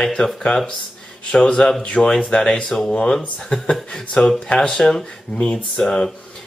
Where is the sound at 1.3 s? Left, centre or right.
Left.